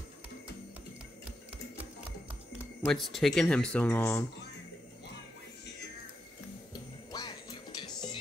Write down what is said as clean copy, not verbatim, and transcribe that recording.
What's taking him so long?